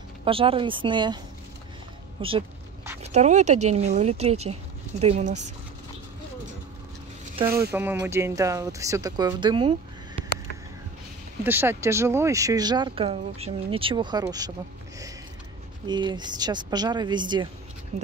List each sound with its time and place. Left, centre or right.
0.2 s speech: centre
2.2 s a sound: centre
3.0 s speech: right
7.4 s speech: right
7.7 s speech: centre
11.4 s speech: centre
15.9 s speech: centre